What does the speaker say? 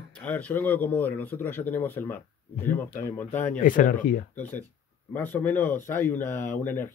A ver, yo vengo de Comodoro, nosotros allá tenemos el mar, tenemos también montañas, cerro. Esa Energía. Entonces, más o menos hay una energía.